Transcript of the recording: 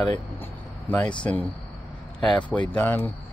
Got it nice and halfway done.